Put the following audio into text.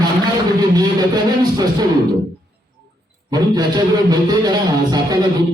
मानणार कुठे मी त्याच्यावर मी स्पष्ट बोलतो. म्हणून ज्याच्याबरोबर मैत्री करा ना, सापाला दूध.